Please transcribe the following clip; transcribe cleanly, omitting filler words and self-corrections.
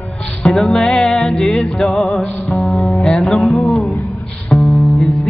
And the land is dark and the moon is